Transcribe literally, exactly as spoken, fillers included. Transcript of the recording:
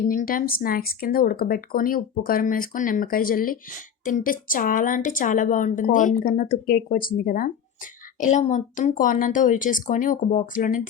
Evening time snacks కింద ఉడకబెట్టుకొని ఉప్పు కారం వేసుకొని నిమ్మకాయ జల్లి తింటే చాలా అంటే చాలా బాగుంటుంది. కార్న్ కన్నా తుక్కే ఎక్కువ వచ్చింది కదా. ఇలా మొత్తం కార్న్ అంతా ఒలిచేసుకొని ఒక బాక్స్లోనే.